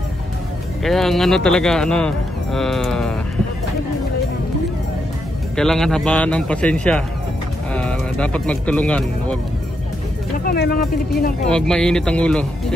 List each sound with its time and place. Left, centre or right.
0.8 s speech: centre
5.6 s speech: centre
10.4 s speech: left
11.4 s speech: centre